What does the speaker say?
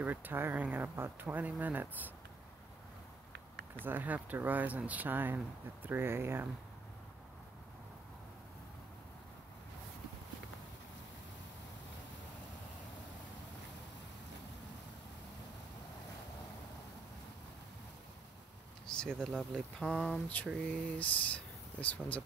Retiring in about 20 minutes because I have to rise and shine at 3 a.m. See the lovely palm trees. This one's a